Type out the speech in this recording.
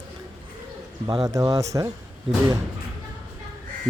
ভাড়া দেওয়া আছে। যদি।